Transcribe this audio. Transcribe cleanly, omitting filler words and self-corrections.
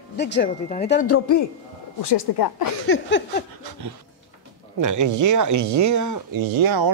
Δεν ξέρω τι ήταν. Ήταν ντροπή ουσιαστικά. Ναι, υγεία, υγεία, υγεία.